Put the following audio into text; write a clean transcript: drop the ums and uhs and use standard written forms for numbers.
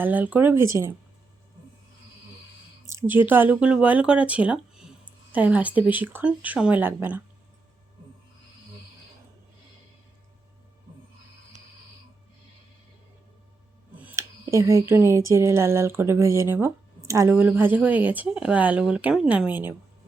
লাল লাল করে ভেজে নেব। যেহেতু আলুগুলো বয়েল করা ছিল, তাই ভাজতে বেশিক্ষণ সময় লাগবে না। এভাবে একটু নেড়ে চেড়ে লাল লাল করে ভেজে নেব। আলুগুলো ভাজা হয়ে গেছে, এবার আলুগুলোকে আমি নামিয়ে নেব।